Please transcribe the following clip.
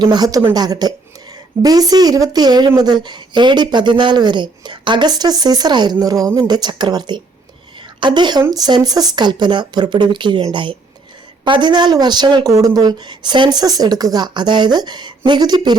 മഹത്വമുണ്ടാകട്ടെ. BC 27 മുതൽ AD 14 വരെ അഗസ്റ്റസ് സീസർ ആയിരുന്നു റോമിന്റെ ചക്രവർത്തി. അദ്ദേഹം സെൻസസ് കൽപ്പന പുറപ്പെടുവിക്കുകയുണ്ടായി. 14 വർഷങ്ങൾ കൂടുമ്പോൾ സെൻസസ് എടുക്കുക, അതായത് നികുതി.